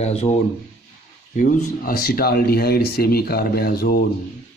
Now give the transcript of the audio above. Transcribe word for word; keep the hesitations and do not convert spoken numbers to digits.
Use acetaldehyde semicarbazone.